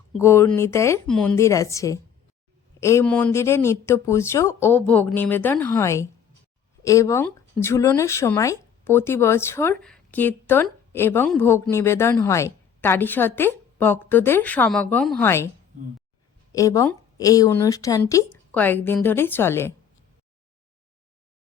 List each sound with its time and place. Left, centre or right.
0.1 s a woman's voice: centre
16.5 s a woman's voice: centre